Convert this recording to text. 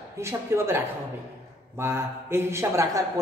হিসাব কীভাবে রাখা হবে বা এই হিসাব রাখার পরে।